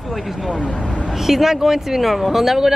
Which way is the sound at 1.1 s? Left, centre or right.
Centre.